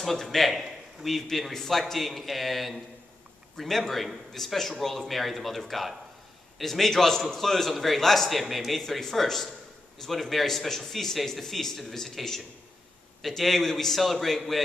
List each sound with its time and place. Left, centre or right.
0.0 s a man's voice: centre